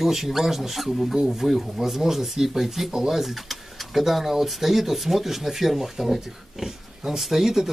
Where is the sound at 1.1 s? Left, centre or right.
Centre.